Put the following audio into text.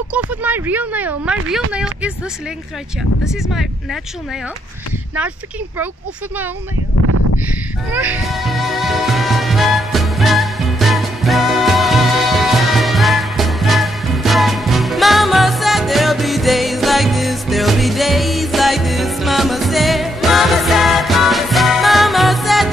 Off with my real nail. My real nail is this length right here. This is my natural nail. Now I freaking broke off with my own nail. Mama said there'll be days like this, there'll be days like this. Mama said, Mama said, Mama said, Mama said.